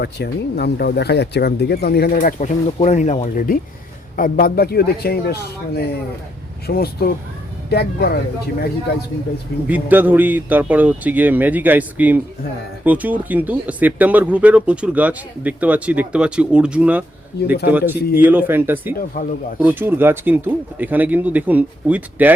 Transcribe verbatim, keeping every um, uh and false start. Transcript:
পাচ্ছি আমি, নামটাও দেখা যাচ্ছে এখান থেকে। তো আমি এখান থেকে গাছ পছন্দ করে নিলাম অলরেডি। আর বাদ বাকিও দেখছি আমি বেশ, মানে সমস্ত ট্যাগ করা রয়েছে, magic ice cream টাইসক্রিম। বিদ্যাধরী, তারপরে হচ্ছে গিয়ে magic ice cream. হ্যাঁ। প্রচুর কিন্তু সেপ্টেম্বর গ্রুপেরও প্রচুর গাছ দেখতে পাচ্ছি, দেখতে পাচ্ছি অর্জুনা, দেখতে পাচ্ছি ইয়েলো ফ্যান্টাসি। এটা ভালো গাছ। প্রচুর গাছ কিন্তু এখানে কিন্তু দেখুন উইথ ট্যাগ।